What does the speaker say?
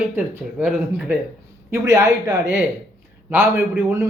வயித்தெரிச்சல், வேறு எதுவும் கிடையாது. இப்படி ஆயிட்டாரே, நாம் இப்படி ஒன்று.